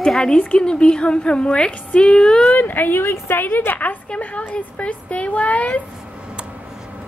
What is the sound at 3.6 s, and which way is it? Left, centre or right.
Speech, left.